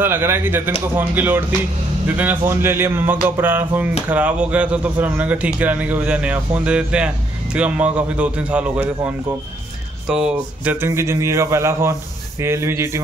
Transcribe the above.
ऐसा लग रहा है कि जतिन को फ़ोन की लोड़ थी, जतिन ने फ़ोन ले लिया। मम्मा का पुराना फ़ोन ख़राब हो गया था, तो फिर हमने कहा ठीक कराने के बजाय नया फ़ोन दे देते हैं, क्योंकि अम्मा काफ़ी 2-3 साल हो गए थे फ़ोन को। तो जतिन की ज़िंदगी का पहला phone Realme GT।